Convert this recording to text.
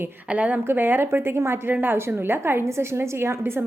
അല്ലാതെ നമുക്ക് വേറെ എപ്പോഴത്തേക്കും മാറ്റിയിടേണ്ട ആവശ്യമൊന്നുമില്ല. കഴിഞ്ഞ സെഷനിൽ ചെയ്യാം, ഡിസംബർ.